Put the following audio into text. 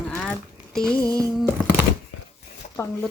Ating pangluto.